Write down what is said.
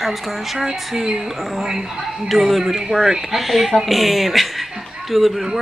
I was gonna try to do a little bit of work and do a little bit of work.